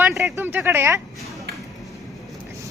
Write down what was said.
Contract तुमच्याकडे या.